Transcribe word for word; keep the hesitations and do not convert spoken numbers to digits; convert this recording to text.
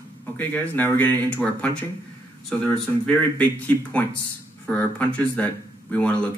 Okay guys, now we're getting into our punching. So there are some very big key points for our punches that we want to look